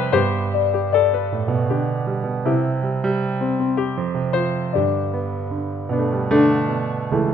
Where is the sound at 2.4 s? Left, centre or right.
Centre.